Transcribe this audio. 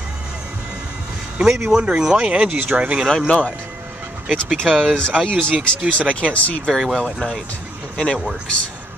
You may be wondering why Angie's driving and I'm not. It's because I use the excuse that I can't see very well at night, and it works.